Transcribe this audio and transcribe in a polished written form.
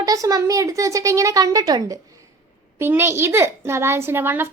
Photos mummy എടുത്ത് വെച്ചിട്ട് ഇങ്ങനെ കണ്ടിട്ടുണ്ട്. പിന്നെ ഇത് നദാൻസിന്റെ വൺ ഓഫ്